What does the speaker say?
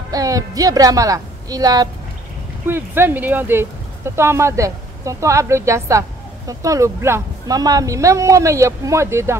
Vieux Brahma là, il a pris 20 millions de tonton Amadé, tonton Ablo Djassa, tonton Le Blanc, maman Ami, même moi, mais il y a pour moi dedans.